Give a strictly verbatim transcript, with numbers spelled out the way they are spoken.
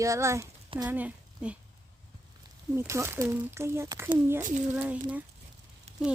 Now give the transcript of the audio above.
เยอะเลยนะเนี่ยนี่ มีตัวอื่นก็เยอะขึ้นเยอะอยู่เลยนะ